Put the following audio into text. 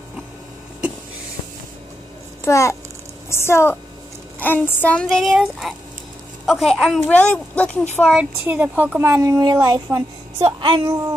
But, so, in some videos, okay, I'm really looking forward to the Pokemon in real life one. So I'm